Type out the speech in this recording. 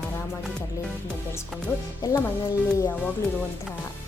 ಆರಾಮಾಗಿ ಕಡಲೆ ಹಿಟ್ಟನ್ನ ಬೆರೆಸ್ಕೊಂಡು ಎಲ್ಲ ಮನೆಯಲ್ಲಿ ಯಾವಾಗಲೂ ಇರುವಂತಹ.